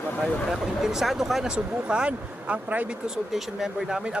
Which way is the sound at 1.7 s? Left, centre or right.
Right.